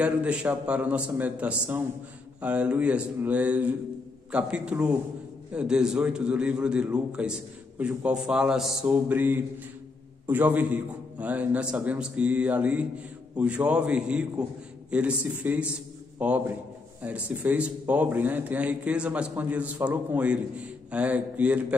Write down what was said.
Quero deixar para a nossa meditação, aleluia, capítulo 18 do livro de Lucas, cujo qual fala sobre o jovem rico, né? Nós sabemos que ali o jovem rico, ele se fez pobre, ele se fez pobre, né? Tem a riqueza, mas quando Jesus falou com ele, que ele